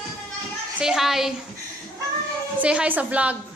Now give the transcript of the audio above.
Say hi. Say hi sa vlog.